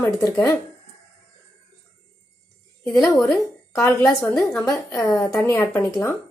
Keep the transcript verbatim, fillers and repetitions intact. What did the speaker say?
எடுத்திருக்கேன். இதில் ஒரு கால் கிளாஸ் வந்து நம்ம தண்ணி ஆட் பண்ணிக்கலாம்.